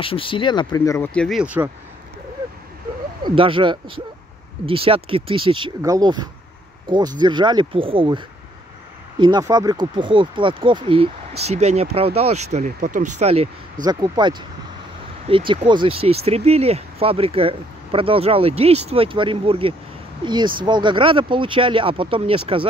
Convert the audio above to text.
Нашем селе, например, вот я видел, что даже десятки тысяч голов коз держали пуховых. И на фабрику пуховых платков, и себя не оправдалось, что ли. Потом стали закупать эти козы, все истребили. Фабрика продолжала действовать в Оренбурге. Из Волгограда получали, а потом мне сказали,